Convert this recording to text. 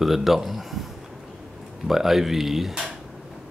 To the dog by IV.